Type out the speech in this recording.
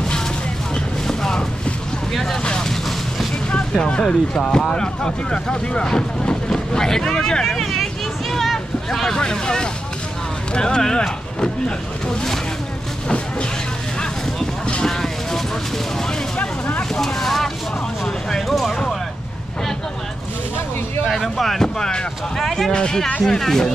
两位你早安。套抽啦，套抽啦。哎，哥哥这200块，200块。来来来。哎，过来过来。来200，200来啦。现在是7点。